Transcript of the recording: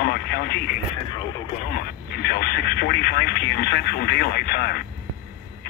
County in central Oklahoma until 6:45 p.m. Central Daylight Time.